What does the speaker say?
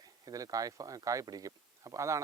ഇതിൽ കായ് പിടിക്കും. അപ്പോൾ അതാണ്.